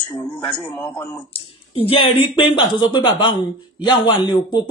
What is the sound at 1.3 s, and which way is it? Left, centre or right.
A man's voice, left.